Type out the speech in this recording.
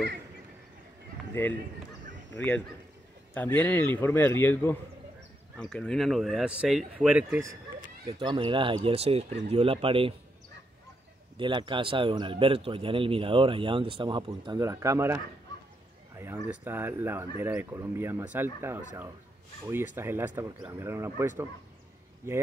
Del riesgo. También en el informe de riesgo, aunque no hay una novedad fuertes, de todas maneras ayer se desprendió la pared de la casa de don Alberto, allá en el mirador, allá donde estamos apuntando la cámara, allá donde está la bandera de Colombia más alta, o sea, hoy está el asta porque la bandera no la han puesto. Y ahí